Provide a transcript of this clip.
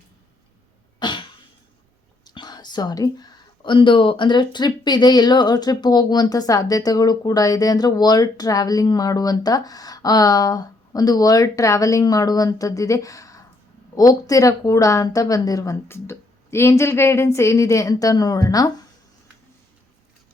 ಸಾರಿ, ಒಂದು ಅಂದರೆ ಟ್ರಿಪ್ ಇದೆ, ಎಲ್ಲೋ ಟ್ರಿಪ್ ಹೋಗುವಂಥ ಸಾಧ್ಯತೆಗಳು ಕೂಡ ಇದೆ. ಅಂದರೆ ವರ್ಲ್ಡ್ ಟ್ರಾವೆಲಿಂಗ್ ಮಾಡುವಂಥ, ಒಂದು ವರ್ಲ್ಡ್ ಟ್ರಾವೆಲಿಂಗ್ ಮಾಡುವಂಥದ್ದಿದೆ, ಹೋಗ್ತೀರಾ ಕೂಡ ಅಂತ ಬಂದಿರುವಂಥದ್ದು. ಏಂಜಲ್ ಗೈಡೆನ್ಸ್ ಏನಿದೆ ಅಂತ ನೋಡೋಣ.